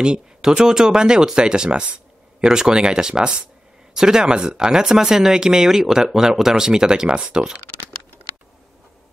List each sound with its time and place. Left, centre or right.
0.0 s speech: centre